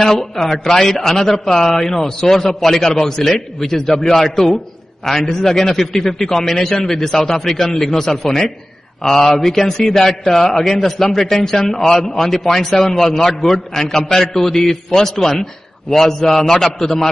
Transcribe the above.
Have tried another source of polycarboxylate, which is WR2, and this is again a 50-50 combination with the South African lignosulfonate. We can see that again the slump retention on the 0.7 was not good, and compared to the first one was not up to the mark.